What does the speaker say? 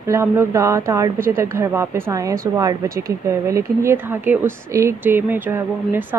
मतलब हम लोग रात 8 बजे तक घर वापस आए हैं, सुबह 8 बजे के गए हुए। लेकिन ये था कि उस एक डे में जो है वो हमने।